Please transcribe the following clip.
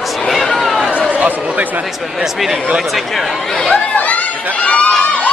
You know? Awesome. Well, thanks, man. Thanks, man. Nice meeting you. Take care. Get that?